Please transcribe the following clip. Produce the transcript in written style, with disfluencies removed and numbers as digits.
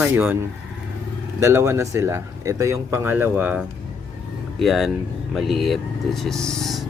Ngayon, dalawa na sila. Ito yung pangalawa. Yan, maliit, which is